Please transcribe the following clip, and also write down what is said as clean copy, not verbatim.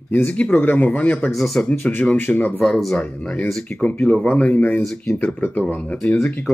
Języki programowania tak zasadniczo dzielą się na dwa rodzaje, na języki kompilowane i na języki interpretowane. Języki